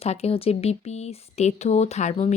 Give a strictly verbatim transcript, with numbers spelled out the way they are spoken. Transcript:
থাকে হচ্ছে BP, stetho, thermometer.